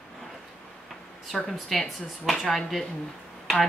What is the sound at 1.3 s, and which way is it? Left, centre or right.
Speech, centre.